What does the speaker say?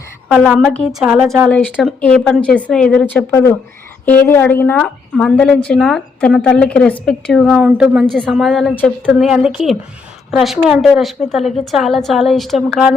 వాళ్ళ అమ్మకి చాలా చాలా ఇష్టం. ఏ పని చేసినా ఎదురు చెప్పదు. ఏది అడిగినా మందలించినా తన తల్లికి రెస్పెక్టివ్గా ఉంటూ మంచి సమాధానం చెప్తుంది. అందుకే రష్మి అంటే రష్మి తల్లికి చాలా చాలా ఇష్టం. కానీ.